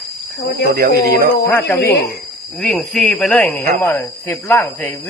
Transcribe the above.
ตัวเดียวอีหลีเนาะ ถ้าจะวิ่ง วิ่ง 4 ไปเลยนี่ เห็นบ่ 10 ล่างสี่